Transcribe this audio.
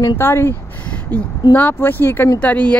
Комментарий. На плохие комментарии я